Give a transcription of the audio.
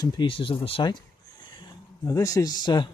And pieces of the site. Now this is